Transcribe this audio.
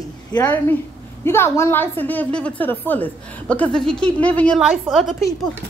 You heard me? You got one life to live, live it to the fullest. Because if you keep living your life for other people,